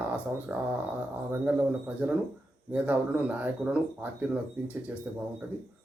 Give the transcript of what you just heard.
ఆ రంగంలో ఉన్న ప్రజలను, మేధావులను, నాయకులను, పార్టీలను ఒప్పించి చేస్తే బాగుంటుంది.